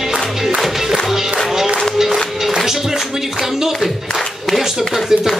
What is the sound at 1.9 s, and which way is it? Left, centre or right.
Music, centre.